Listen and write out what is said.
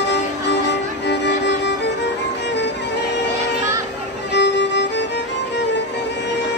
(no speech)